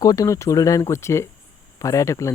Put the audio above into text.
కోటను చూడడానికి వచ్చే పర్యాటకుల.